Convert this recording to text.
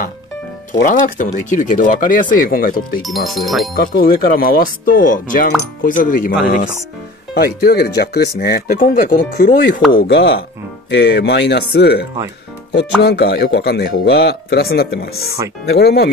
取らなくてもできるけど、分かりやすいように今回取っていきます。六角を上から回すと、じゃん、こいつが出てきます。はい。というわけでジャックですね。で、今回この黒い方が、マイナス、こっちのなんかよくわかんない方がプラスになってます。で、これはまあ